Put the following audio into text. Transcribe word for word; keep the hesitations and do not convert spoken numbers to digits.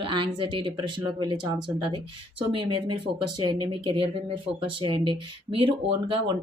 Anxiety, డిప్రెషన్లోకి వెళ్ళే chance ఉంటుంది. సో మీ మీద మీరు ఫోకస్ చేయండి, మీ కెరియర్ మీద మీరు ఫోకస్ చేయండి. మీరు ఓన్గా.